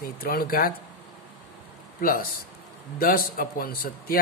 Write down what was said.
ત્રણ ઘાત plus 10 upon 27.